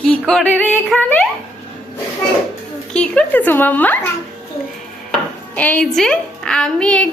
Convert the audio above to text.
কি করে রে এখানে? কি করতেছো মাম্মা? এই যে আমি।